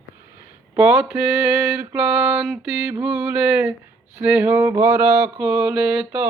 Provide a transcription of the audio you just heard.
পথের ক্লান্তি ভুলে স্নেহ ভরা কোলে।